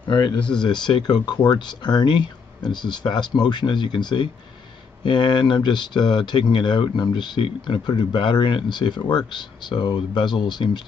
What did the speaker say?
Alright, this is a Seiko Quartz Arnie, and this is fast motion, as you can see. And I'm just taking it out, and I'm just going to put a new battery in it and see if it works. So the bezel seems to